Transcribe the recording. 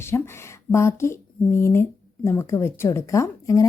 ശേഷം ബാക്കി മീൻ നമുക്ക് വെച്ച് കൊടുക്കാം. അങ്ങനെ.